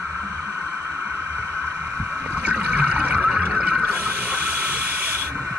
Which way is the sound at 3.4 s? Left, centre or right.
Right.